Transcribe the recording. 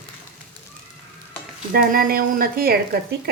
ધાણાને હું નથી એડ કરતી.